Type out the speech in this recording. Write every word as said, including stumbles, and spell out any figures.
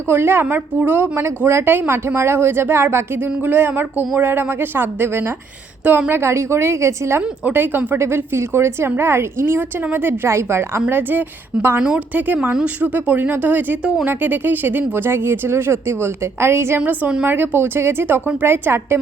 করলে আমার পুরো মানে ঘোরাটাই মাঠে মারা হয়ে যাবে, আর বাকি দিনগুলোয় আমার কোমর আর আমাকে সাথ দেবে না। তো আমরা গাড়ি করেই গেছিলাম, ওটাই কমফোর্টেবল ফিল করেছি আমরা। আর ইনি হচ্ছেন আমাদের ড্রাইভার। আমরা যে বানর থেকে মানুষ রূপে পরিণত হয়েছি, তো ওনাকে দেখেই সেদিন বোঝা গিয়েছিল সত্যি বলতে। আর এই যে আমরা সোনমার্গে পৌঁছে গেছি, তখন প্রায় চারটে।